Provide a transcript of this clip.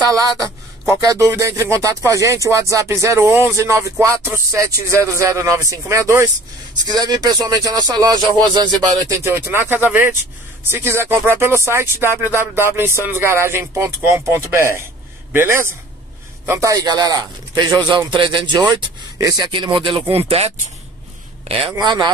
Instalada. Qualquer dúvida, entre em contato com a gente. WhatsApp 011 94 700 9562. Se quiser vir pessoalmente à nossa loja, Rua Zanzibar 88, na Casa Verde. Se quiser comprar pelo site www.insanusgaragem.com.br. Beleza? Então tá aí, galera. Peugeotzão 308. Esse é aquele modelo com teto. É uma nave.